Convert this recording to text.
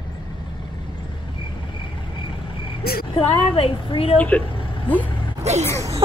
Could I have a Frito? You said.